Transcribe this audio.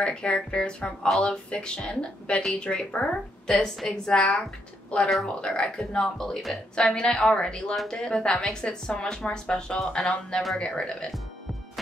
Characters from all of fiction, Betty Draper. This exact letter holder. I could not believe it. So I mean, I already loved it, but that makes it so much more special and I'll never get rid of it.